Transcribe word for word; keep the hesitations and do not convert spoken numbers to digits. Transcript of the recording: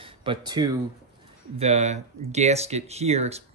But two, the gasket here.